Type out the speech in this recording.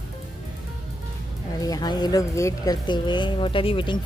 और यहाँ ये लोग वेट करते हुए, what are you waiting?